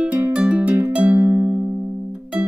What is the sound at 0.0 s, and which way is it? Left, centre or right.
Music, right.